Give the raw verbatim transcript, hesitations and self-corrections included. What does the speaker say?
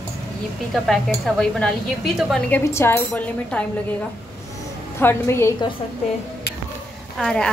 Yippee का packet था वही बना ली। यिप्पी तो बन गया, अभी चाय उबलने में टाइम लगेगा, ठंड में यही कर सकते हैं। आ रहा।